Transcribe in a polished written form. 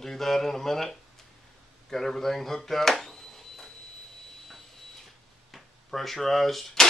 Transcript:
Do that in a minute. Got everything hooked up, pressurized.